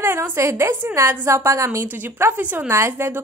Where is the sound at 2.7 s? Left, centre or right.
Right.